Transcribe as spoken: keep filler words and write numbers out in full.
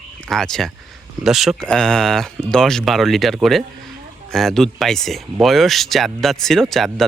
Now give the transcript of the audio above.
আচ্ছা দর্শক, দশ বারো লিটার করে দুধ পাইছে। বয়স চার দাঁত ছিল, চার দাঁত।